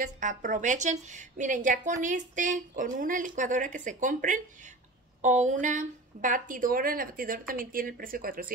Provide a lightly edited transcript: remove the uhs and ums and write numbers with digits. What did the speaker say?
Aprovechen. Miren, ya con una licuadora que se compren o una batidora, la batidora también tiene el precio de 400.